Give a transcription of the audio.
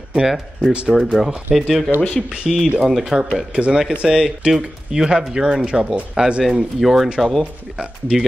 Yeah, weird story, bro. Hey, Duke, I wish you peed on the carpet, because then I could say, Duke, you have urine trouble, as in you're in trouble. Do you